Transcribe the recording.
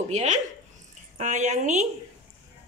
Ya. Yang ni.